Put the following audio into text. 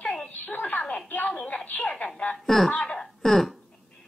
证书上面标明的确诊的8个。